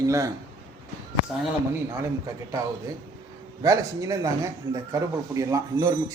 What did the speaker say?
சாயங்காலம் மணி 4:45 கிட்ட ஆகுது. வேலை செஞ்சுனே இருந்தாங்க. இந்த கருவேப்பிலை பொடியெல்லாம் இன்னொரு மிக்ஸி.